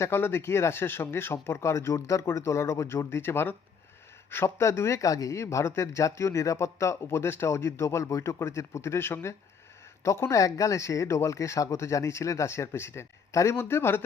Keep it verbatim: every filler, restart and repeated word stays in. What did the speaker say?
চাকালো দেখিয়ে রাশিয়ার সঙ্গে সম্পর্ক আরও জোরদার করে তোলার ওপর জোর দিয়েছে ভারত। সপ্তাহ দুয়েক আগেই ভারতের জাতীয় নিরাপত্তা উপদেষ্টা অজিত দোভাল বৈঠক করেছেন পুতিনের সঙ্গে। তখনও একগাল এসে ডোভালকে স্বাগত জানিয়েছিলেন রাশিয়ার প্রেসিডেন্ট। তারই মধ্যে ভারতের।